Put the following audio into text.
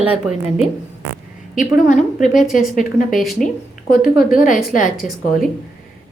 చల్లారిపోయిందండి. ఇప్పుడు మనం ప్రిపేర్ చేసి పెట్టుకున్న పేస్ట్ని కొద్ది కొద్దిగా రైస్లో యాడ్ చేసుకోవాలి.